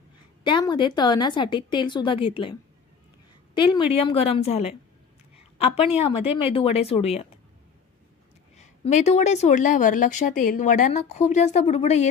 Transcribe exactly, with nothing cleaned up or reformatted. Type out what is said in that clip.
त्यामध्ये तळण्यासाठी तेलसुद्धा घेतलंय. तेल मीडियम गरम झालंय. आपण यामध्ये मेदूवडे सोडूयात. मेदूवडे सोडल्यावर लक्षात येईल वड्यांना खूप जास्त बुडबुडे येत.